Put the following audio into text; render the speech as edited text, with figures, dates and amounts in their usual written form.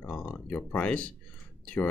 your price to your